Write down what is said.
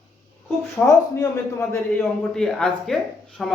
খুব সহজ নিয়মে তোমাদের এই অঙ্কটি আজকে সমাধান।